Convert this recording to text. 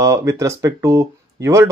with respect to your